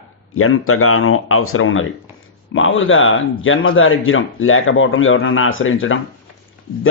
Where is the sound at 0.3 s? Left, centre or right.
Left.